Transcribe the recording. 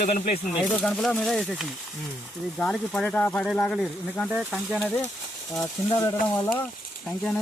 ఐదో గణపుల మీద వేసేసింది. ఇది గాలికి పడేలాగా లేదు. ఎందుకంటే కంకి అనేది కింద పెట్టడం వల్ల కంకి అనేది.